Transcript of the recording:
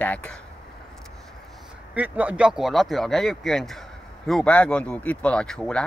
Itt na, gyakorlatilag egyébként, jó, belegondolunk, itt van a csólám.